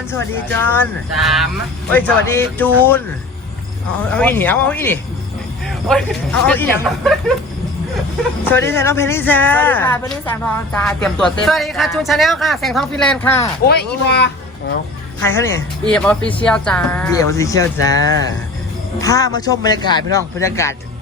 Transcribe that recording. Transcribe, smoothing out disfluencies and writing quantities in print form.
สวัสดีจอน สาม เฮ้ยสวัสดีจูน เอาอีนี่เอาอีนี่ เอาอีนี่สวัสดีค่ะน้องเพลลี่จ้า สวัสดีค่ะเพลลี่แสงทองจ้าเตรียมตัวเต้น สวัสดีค่ะจูนชาแนลค่ะ แสงทองฟินแลนด์ค่ะ โอ้ยอีบอ ใครครับเนี่ย บีเอ็ม Official จ้า บีเอ็ม Official จ้าพามาชมบรรยากาศพี่น้องบรรยากาศ